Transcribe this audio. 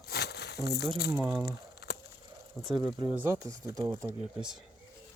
Помідорів мало. Оце би прив'язатися тут отак якось.